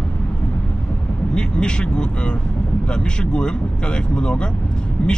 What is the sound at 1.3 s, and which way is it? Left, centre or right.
Speech, left.